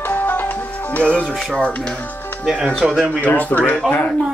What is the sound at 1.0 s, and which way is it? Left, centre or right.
Speech, centre.